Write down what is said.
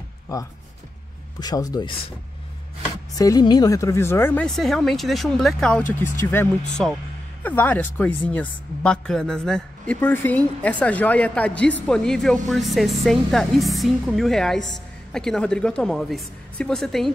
Ó, puxar os dois. Você elimina o retrovisor, mas você realmente deixa um blackout aqui se tiver muito sol. É várias coisinhas bacanas, né? E por fim, essa joia tá disponível por 65 mil reais aqui na Rodrigo Automóveis. Se você tem